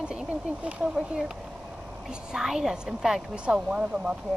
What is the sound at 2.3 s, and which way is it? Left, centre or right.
Speech, centre.